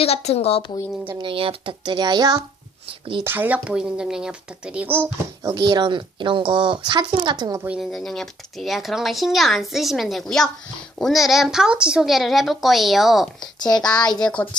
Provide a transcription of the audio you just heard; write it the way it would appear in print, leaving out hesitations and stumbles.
같은 거 보이는 점 양해 부탁드려요. 그리고 이 달력 보이는 점 양해 부탁드리고 여기 이런 거 사진 같은 거 보이는 점 양해 부탁드려요. 그런 건 신경 안 쓰시면 되고요. 오늘은 파우치 소개를 해볼 거예요. 제가 이제